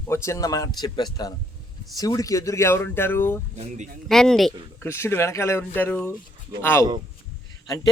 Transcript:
ఓ చిన్న మాట చెప్పేస్తాను. శివుడికి ఎదురుగా ఎవరుంటారు? నంది. కృష్ణుడు వెనకాల ఎవరుంటారు? ఆవు. అంటే.